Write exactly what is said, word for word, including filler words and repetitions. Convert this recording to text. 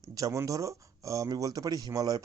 যেমন ধরো আমি বলতে পারি হিমালয়।